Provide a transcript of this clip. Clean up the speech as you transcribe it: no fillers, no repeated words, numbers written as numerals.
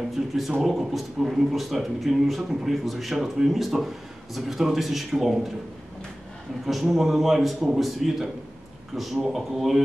Тільки цього року поступив в університет. Він який університет, він приїхав захищати твоє місто за 1500 кілометрів. Я кажу, ну, в мене немає військової освіти. Кажу, а коли